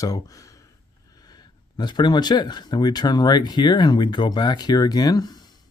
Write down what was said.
So that's pretty much it. Then we turn right here and we'd go back here again.